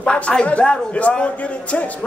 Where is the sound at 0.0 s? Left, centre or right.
Left.